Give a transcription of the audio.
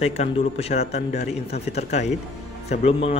Selesaikan dulu persyaratan dari instansi terkait sebelum.